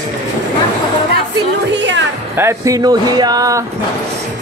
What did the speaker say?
Happy New Year! Happy New Year!